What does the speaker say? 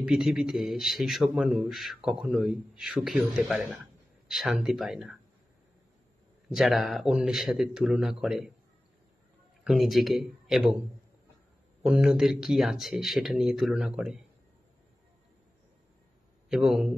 পৃথিবীতে সেই সব মানুষ কখনোই সুখী হতে পারে না, শান্তি পায় না, যারা অন্যের সাথে তুলনা করে নিজেকে এবং অন্যদের কি আছে সেটা নিয়ে তুলনা করে এবং।